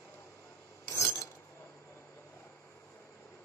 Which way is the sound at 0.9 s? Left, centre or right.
Left.